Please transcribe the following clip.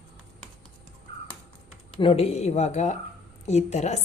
ನೋಡಿ, ಇವಾಗ ಈ ಥರ.